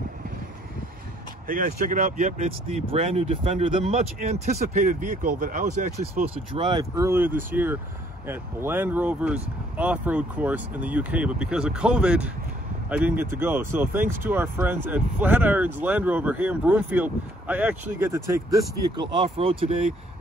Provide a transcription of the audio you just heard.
Hey guys, check it out. Yep, it's the brand new Defender, the much anticipated vehicle that I was actually supposed to drive earlier this year at Land Rover's off-road course in the UK, but because of COVID, I didn't get to go. So thanks to our friends at Flatirons Land Rover here in Broomfield, I actually get to take this vehicle off-road today.